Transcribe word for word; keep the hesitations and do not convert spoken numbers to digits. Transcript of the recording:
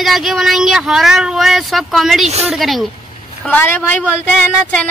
जाके बनाएंगे हॉरर, वो है सब कॉमेडी शूट करेंगे। हमारे भाई बोलते हैं ना चैनल।